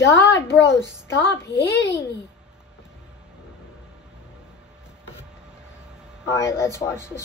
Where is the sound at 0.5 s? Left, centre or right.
Centre.